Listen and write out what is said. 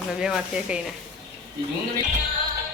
બેમાંથી એકઈને.